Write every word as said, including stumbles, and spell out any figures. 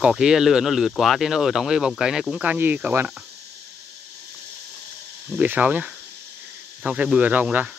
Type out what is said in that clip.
Có khi lửa nó lướt quá thì nó ở trong cái bóng cây này cũng can gì các bạn ạ. Không biết sao nhá. Xong sẽ bừa rộng ra.